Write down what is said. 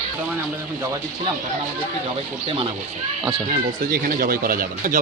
মানে আমরা যখন জবাই দিচ্ছিলাম তখন আমাদেরকে জবাই করতে মানা করছে। আচ্ছা। হ্যাঁ, বলছে যে এখানে জবাই করা যাবে না।